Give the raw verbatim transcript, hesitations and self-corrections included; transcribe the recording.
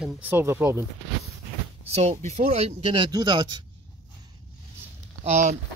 Can solve the problem. So before I'm gonna do that, um,